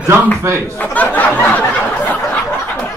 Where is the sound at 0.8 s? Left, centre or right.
Left.